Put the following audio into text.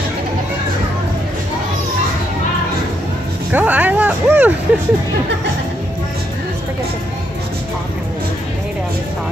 Go, Isla! Woo! I always forget to talk. I hate always talk.